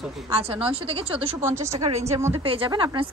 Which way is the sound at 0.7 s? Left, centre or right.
Centre.